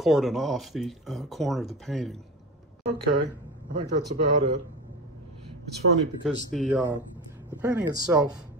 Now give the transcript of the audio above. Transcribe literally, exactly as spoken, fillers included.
Cordon off the uh, corner of the painting. Okay, I think that's about it. It's funny because the, uh, the painting itself